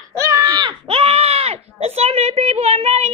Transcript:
Ah! Ah! There's so many people, I'm running.